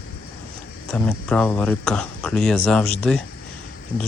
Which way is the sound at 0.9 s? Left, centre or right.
Centre.